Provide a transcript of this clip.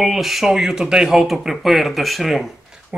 I'll show you today how to prepare the shrimp.